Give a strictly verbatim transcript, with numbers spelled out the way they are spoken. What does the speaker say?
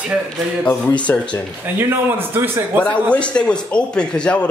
Of researching. And you know when's Dulce. But I wish they was open because y'all would.